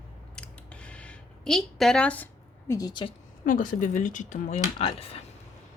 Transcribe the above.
I teraz widzicie, mogę sobie wyliczyć tą moją alfę.